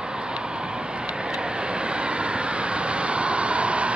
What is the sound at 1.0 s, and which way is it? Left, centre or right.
Vehicle, right.